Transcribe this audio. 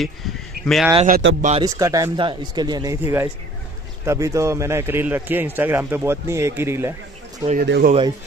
मैं आया था तब बारिश का टाइम था, इसके लिए नहीं थी गाइस। तभी तो मैंने एक रील रखी है इंस्टाग्राम पे, बहुत नहीं एक ही रील है। तो ये देखो गाइस।